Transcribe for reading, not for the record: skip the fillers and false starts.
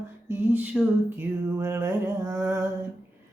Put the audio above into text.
ഈശോയ്ക്കു വളരാൻ.